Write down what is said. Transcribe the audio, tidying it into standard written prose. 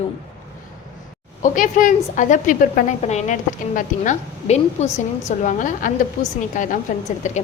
Okay friends, அதை prepare பண்ண இப்போ நான் என்ன எடுத்திருக்கேன்னு பார்த்தீங்கன்னா, வெண் பூசணின்னு சொல்லுவாங்கள்ல, அந்த பூசணிக்காய் தான் ஃப்ரெண்ட்ஸ் எடுத்திருக்கேன்.